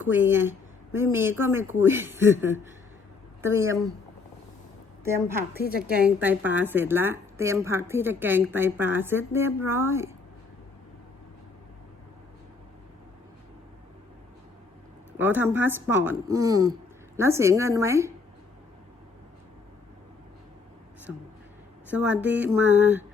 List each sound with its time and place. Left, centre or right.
0.0 s a woman's voice: centre
5.0 s a woman's voice: centre
5.5 s a woman's voice: left
6.0 s a woman's voice: centre
15.2 s a woman's voice: centre
21.8 s speech: centre